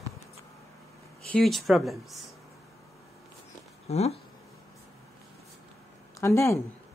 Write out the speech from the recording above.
Huge problems. And then